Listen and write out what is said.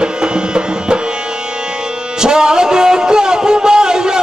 چھا دے قابو ماہیا۔